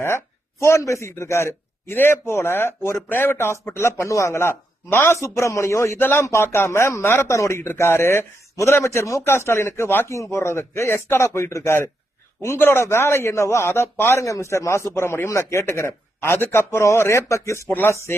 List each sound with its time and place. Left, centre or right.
0.6 s a man's voice: left
4.9 s a woman's voice: left
5.1 s speech: left
6.0 s a woman's voice: left
6.2 s a man's voice: left
10.1 s a man's voice: left